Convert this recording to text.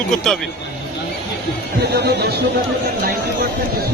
করতে হবে। যত দর্শক আছে তার 90%।